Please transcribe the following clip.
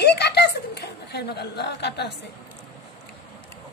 এই কাটা আছে, তুমি খাও না, খাও না, আল্লাহ কাটা আছে।